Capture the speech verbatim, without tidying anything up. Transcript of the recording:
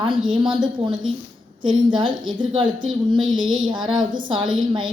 நான் ஏமாந்து போனது தெரிந்தால் எதிர்காலத்தில் உண்மையிலேயே யாராவது சாலையில்.